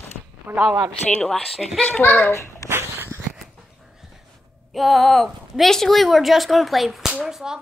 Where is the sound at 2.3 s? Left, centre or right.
Left.